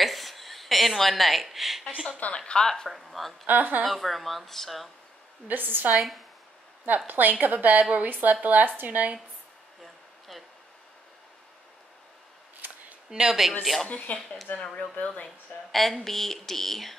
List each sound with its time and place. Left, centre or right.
0.0 s a sound: centre
2.3 s speech: left
2.6 s speech: centre
2.9 s speech: centre
3.4 s speech: right
3.8 s speech: centre
5.5 s a woman's voice: right
5.9 s speech: centre
7.1 s a woman's voice: right
13.1 s a woman's voice: centre
13.4 s speech: centre
13.8 s speech: left
14.6 s speech: left
15.2 s speech: centre